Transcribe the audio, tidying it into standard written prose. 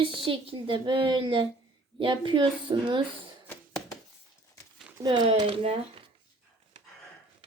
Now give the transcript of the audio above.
Şekilde böyle yapıyorsunuz. Böyle.